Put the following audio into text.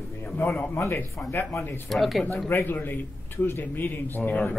No, Monday's fine. That Monday's fine. But the Okay, Monday. regularly Tuesday meetings, the Well, our only